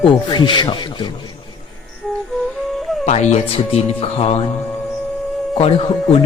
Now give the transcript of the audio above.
অভিশপ্ত। পাইয়াছ দিনক্ষণ, করহ।